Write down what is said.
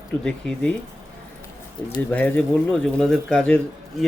একটু দেখিয়ে দিই। যে ভাইয়া যে বললো যে ওনাদের কাজের।